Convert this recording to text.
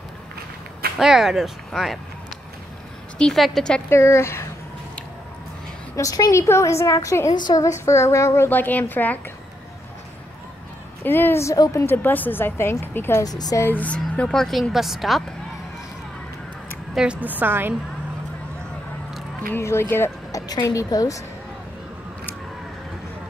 There it is. Alright. Defect detector. Now, this train depot isn't actually in service for a railroad like Amtrak. It is open to buses, I think, because it says no parking bus stop. There's the sign. You usually get it at train depots.